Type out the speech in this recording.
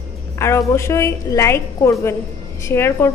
আর অবশ্যই লাইক করবেন, শেয়ার করবেন।